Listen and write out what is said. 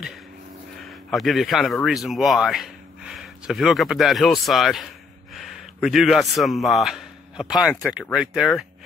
I'll give you kind of a reason why. So if you look up at that hillside, we do got some a pine thicket right there.